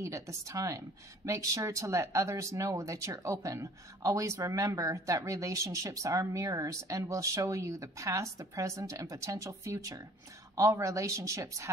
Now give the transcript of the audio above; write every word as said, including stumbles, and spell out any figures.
At this time. Make sure to let others know that you're open. Always remember that relationships are mirrors and will show you the past, the present, and potential future. All relationships have